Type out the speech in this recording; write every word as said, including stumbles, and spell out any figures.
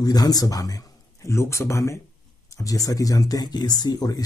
विधानसभा में, लोकसभा में अब जैसा कि जानते हैं कि एस सी और।